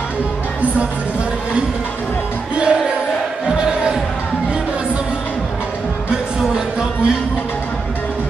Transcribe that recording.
Make sure that W.